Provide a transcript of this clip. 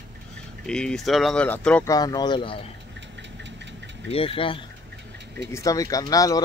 Y estoy hablando de la troca, no de la vieja. Y aquí está mi canal. Ahora.